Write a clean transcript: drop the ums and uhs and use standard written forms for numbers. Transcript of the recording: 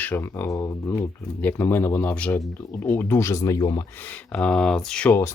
Ну, як на мене, вона вже дуже знайома. Що